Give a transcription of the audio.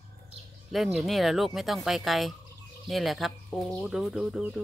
เล่นอยู่นี่แหละลูกไม่ต้องไปไกล นี่แหละครับ โอ้ดูดูดูดู